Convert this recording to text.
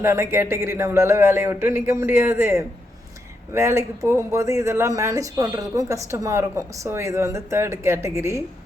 Category. நம்மளால் வேலையை விட்டு நிற்க முடியாது. வேலைக்கு போகும்போது இதெல்லாம் மேனேஜ் பண்ணுறதுக்கும் கஷ்டமாக இருக்கும். ஸோ இது வந்து தேர்டு கேட்டகிரி.